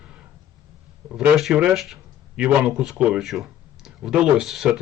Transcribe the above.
Врешті-решт, Івану Куцковичу вдалося все.